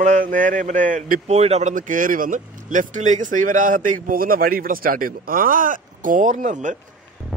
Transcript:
നമ്മൾ നേരെ മറ്റേ ഡിപ്പോയുടെ അവിടെ നിന്ന് കയറി വന്ന് ലെഫ്റ്റിലേക്ക് ശ്രീവരാഹത്തേക്ക് പോകുന്ന വഴി ഇവിടെ സ്റ്റാർട്ട് ചെയ്യുന്നു. ആ കോർണറിൽ.